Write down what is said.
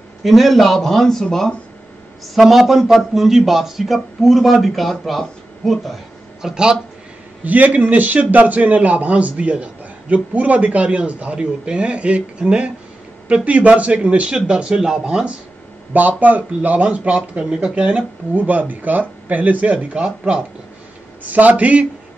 इन्हें लाभांश व समापन पर पूंजी वापसी का पूर्वाधिकार प्राप्त होता है। अर्थात ये एक निश्चित दर से इन्हें लाभांश दिया जाता है। जो पूर्वाधिकारी अंशधारी होते हैं, एक इन्हें प्रति वर्ष एक निश्चित दर से लाभांश प्राप्त करने का क्या है ना, पूर्वाधिकार, पहले से अधिकार प्राप्त है। साथ ही